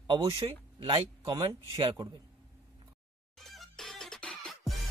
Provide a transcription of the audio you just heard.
অবশ্যই like, comment, share করবেন।